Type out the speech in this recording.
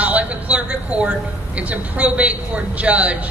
Not like a clerk of court, it's a probate court judge.